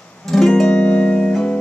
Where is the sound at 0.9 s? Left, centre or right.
Left.